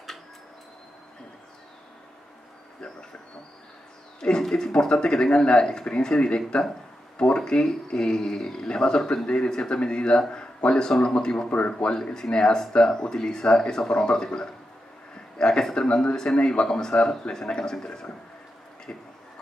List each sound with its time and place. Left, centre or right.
4.2 s speech: centre
18.9 s speech: left